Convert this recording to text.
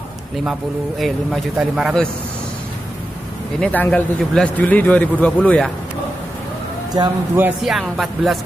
5.500.000. Ini tanggal 17 Juli 2020 ya. Jam 2 siang 14.